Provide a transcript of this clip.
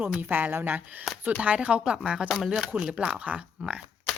รัวมีแฟนแล้วนะ สุดท้ายถ้าเขากลับมาเขาจะมาเลือกคุณหรือเปล่าคะมา